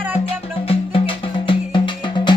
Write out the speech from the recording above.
రాజ్యంలో ముందుకెళ్తుంది.